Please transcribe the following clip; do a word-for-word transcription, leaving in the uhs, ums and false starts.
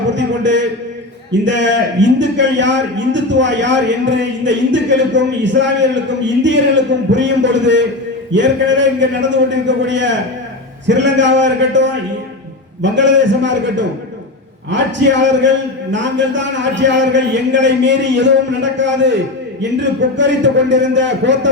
பொருத்திக் கொண்டு இந்த இந்துக்கள் யார், இந்துத்துவா யார் என்று இந்த இந்துக்களுக்கும் இஸ்லாமியர்களுக்கும் இந்தியர்களுக்கும் புரியும் பொழுது, ஏற்கனவே இங்கு நடந்து கொண்டிருக்கக்கூடிய ஸ்ரீலங்காவா இருக்கட்டும், வங்காளதேசமா இருக்கட்டும், ஆட்சியாளர்கள் நாங்கள் தான் ஆட்சியாளர்கள், எங்களை மீறி எதுவும் நடக்காது என்று கொக்கரித்துக் கொண்டிருந்த கோத்த.